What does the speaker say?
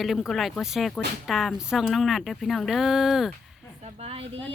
อย่าลืมกดไลค์กดแชร์กดติดตามช่องน้องนัดเด้อพี่น้องเด้อ สบายดี